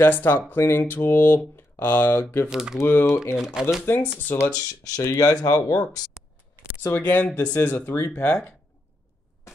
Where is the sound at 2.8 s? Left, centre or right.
Left.